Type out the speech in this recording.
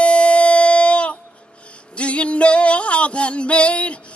Do you know how that made